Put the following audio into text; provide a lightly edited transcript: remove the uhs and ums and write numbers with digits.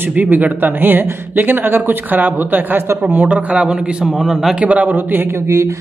भी बिगड़ता नहीं है। लेकिन अगर कुछ खराब होता है, खासतौर पर मोटर खराब होने की संभावना ना के बराबर होती है, क्योंकि